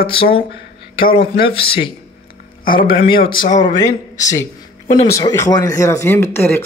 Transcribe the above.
449 C، 449 C. ونمسحوا إخواني الحرفيين بالطريقة.